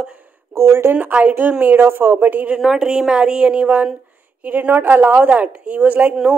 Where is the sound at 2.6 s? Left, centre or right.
Centre; by 5.3 s right.